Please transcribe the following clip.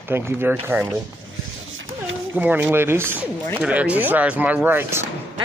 Thank you very kindly. Hello. Good morning, ladies. Good morning. Here to exercise my rights.